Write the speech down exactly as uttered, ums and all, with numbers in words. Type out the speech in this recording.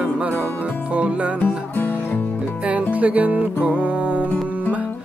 Drömmar av pollen nu äntligen kom.